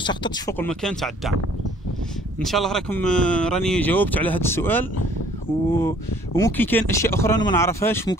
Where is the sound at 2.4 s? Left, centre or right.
Centre.